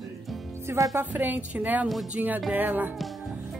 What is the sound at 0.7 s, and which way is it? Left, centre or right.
Music, right.